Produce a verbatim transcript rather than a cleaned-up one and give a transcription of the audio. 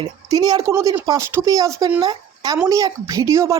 তিনি আর কোনোদিন পাঁচথুপি আসবেন না, এমনই এক ভিডিও।